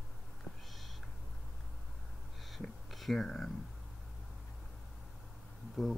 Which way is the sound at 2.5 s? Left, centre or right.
Centre.